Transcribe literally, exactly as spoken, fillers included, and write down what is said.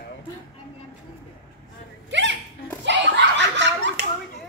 Get it! I thought it was going in.